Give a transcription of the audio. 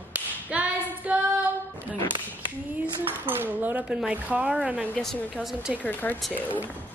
Guys, let's go! I got the keys. I'm gonna load up in my car, and I'm guessing Raquel's gonna take her car too.